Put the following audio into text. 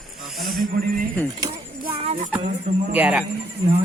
గ్యారా.